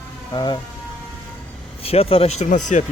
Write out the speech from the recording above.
Ha. Fiyat araştırması yapayım.